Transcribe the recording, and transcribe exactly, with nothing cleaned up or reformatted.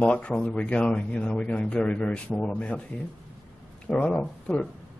Microns we're going, you know, we're going very, very small amount here. All right, I'll put it.